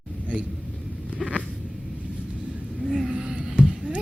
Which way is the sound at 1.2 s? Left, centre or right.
Centre.